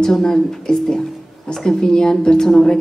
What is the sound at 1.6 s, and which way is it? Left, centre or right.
A man's voice, centre.